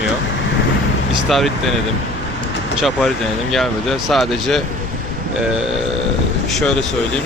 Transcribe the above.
İstavrit denedim. Çapari denedim, gelmedi. Sadece şöyle söyleyeyim.